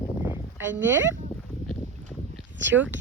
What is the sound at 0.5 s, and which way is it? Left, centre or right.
Speech, centre.